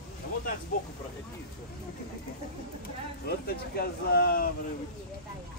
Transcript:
А вот так сбоку проходи. Вот точкозавры.